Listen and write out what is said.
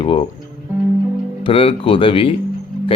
பிறருக்கு உதவி.